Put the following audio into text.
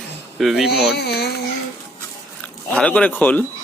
Remote ভালো করে খোল।